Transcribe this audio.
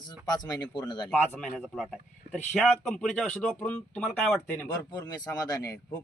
5 महिने पूर्ण झाले. 5 महिन्याचा प्लॉट आहे. तर ह्या कंपनीच्या औषध वापरून तुम्हाला काय वाटतंय नेमकं? भरपूर मी समाधानी आहे खूप.